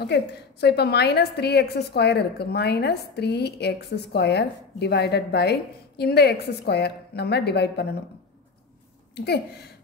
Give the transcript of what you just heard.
Okay, so இப்போ minus 3x square இருக்குது. Minus 3x square divided by இந்த X square நம்ம டிவைட் பண்ணணும். ஓகே.